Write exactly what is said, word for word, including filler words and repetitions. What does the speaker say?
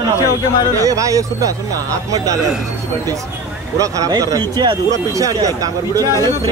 पीछे होके मारो ना। ये भाई, ये सुनना सुनना, हाथ मत डाले प्लीज, पूरा खराब कर रहा है। पीछे आ, पूरा पीछे हट जाए, काम कर, वीडियो निकालो।